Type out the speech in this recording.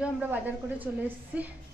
আমরা বাজার করে চলে এসেছি।